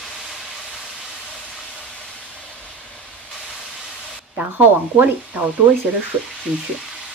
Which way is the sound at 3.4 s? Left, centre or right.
Centre.